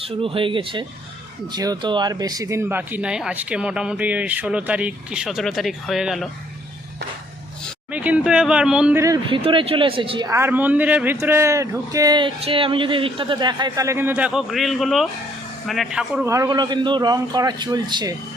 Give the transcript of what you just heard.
শুরু হয়ে গেছে, যেহেতু আর বেশি দিন বাকি নাই। আজকে মোটামুটি ওই 16 তারিখ কি 17 তারিখ হয়ে গেল। আমি কিন্তু এবার মন্দিরের ভিতরে চলে এসেছি। আর মন্দিরের ভিতরে ঢুকে হচ্ছে আমি যদি এদিকটাতে দেখাই তাহলে কিন্তু দেখো গ্রিলগুলো, মানে ঠাকুর ঘরগুলো কিন্তু রং করা চলছে।